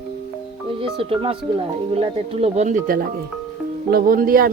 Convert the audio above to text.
ওই যে ছোটো মাছগুলা, এগুলাতে একটু লবণ দিতে লাগে। লবণ দিয়ে।